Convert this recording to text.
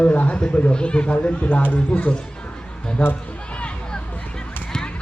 เวลาให้เป็นประโยชน์ก็คือการเล่นกีฬาดีที่สุด นะครับ